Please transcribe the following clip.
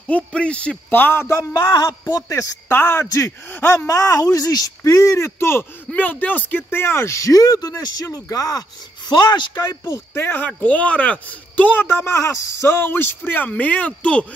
O principado, amarra a potestade, amarra os espíritos, meu Deus, que tem agido neste lugar, faz cair por terra agora toda amarração, esfriamento.